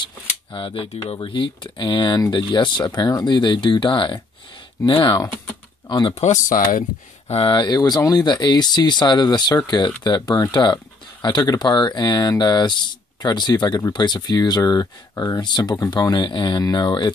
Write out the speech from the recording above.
They do overheat, and yes, apparently they do die. Now, on the plus side, it was only the AC side of the circuit that burnt up. I took it apart and tried to see if I could replace a fuse or simple component, and no,